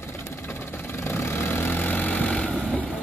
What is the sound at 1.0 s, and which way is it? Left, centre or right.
Vehicle, left.